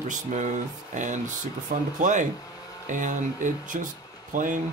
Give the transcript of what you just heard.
Smooth and super fun to play. And it just plain